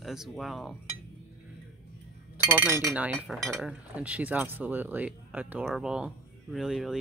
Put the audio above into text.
As well. $12.99 for her, and she's absolutely adorable. Really, really